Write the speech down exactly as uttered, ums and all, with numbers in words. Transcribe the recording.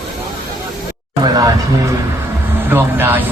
เวลาที่ ดวงดาว